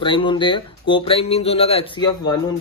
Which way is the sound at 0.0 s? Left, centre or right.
Centre.